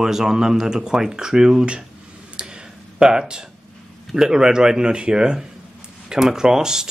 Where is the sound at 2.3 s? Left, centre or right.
Centre.